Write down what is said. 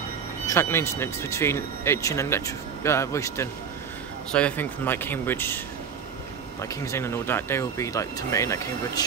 Track maintenance between Itchen and Royston. So I think from like Cambridge, like Kings Lynn and all that, they will be like terminating at Cambridge.